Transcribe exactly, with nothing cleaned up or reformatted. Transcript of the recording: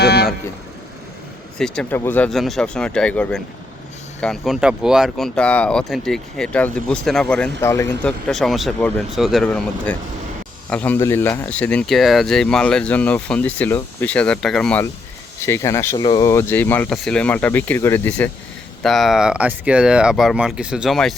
জন্য আর কি, সিস্টেমটা বোঝার জন্য সবসময় ট্রাই করবেন, কারণ কোনটা ভুয়া আর কোনটা অথেন্টিক এটা যদি বুঝতে না পারেন তাহলে কিন্তু একটা সমস্যায় পড়বেন সৌদি আরবের মধ্যে। আলহামদুলিল্লাহ, সেদিনকে যেই মালের জন্য ফোন দিচ্ছিল বিশ হাজার টাকার মাল, সেইখানে আসলে যেই মালটা ছিল ওই মালটা বিক্রি করে দিছে। তা আজকে আবার মাল কিছু জমাইছে।